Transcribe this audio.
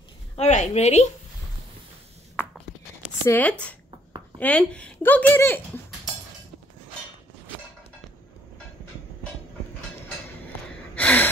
All right, ready? Set, and go get it.